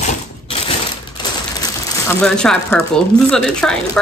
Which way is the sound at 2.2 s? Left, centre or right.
Centre.